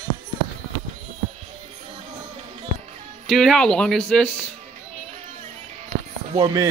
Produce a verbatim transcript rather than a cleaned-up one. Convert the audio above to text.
Dude, how long is this? One minute.